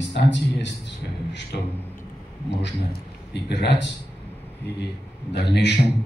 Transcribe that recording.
Инстанции есть, что можно выбирать и в дальнейшем.